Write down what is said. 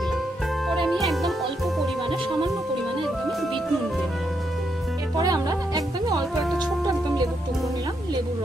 পরে আমি একদম অল্প পরিমাণে, সামান্য পরিমাণে একদমই বিট নুন দিয়ে নিলাম। এরপরে আমরা একদমই অল্প একটা ছোট্ট একদম লেবুর টুকরো নিলাম, লেবুর।